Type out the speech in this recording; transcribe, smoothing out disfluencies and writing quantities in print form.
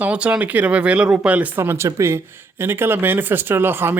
సంవత్సరానికి 20,000 రూపాయలు ఇస్తామని చెప్పి ఎన్నికల మేనిఫెస్టోలో హామీ.